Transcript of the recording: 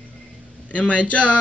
In my jar.